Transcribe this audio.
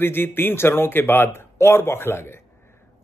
जी 3 चरणों के बाद और बौखला गए।